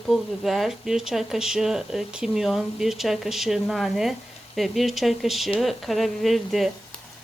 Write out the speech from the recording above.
Pul biber, 1 çay kaşığı kimyon, 1 çay kaşığı nane ve 1 çay kaşığı karabiberi de.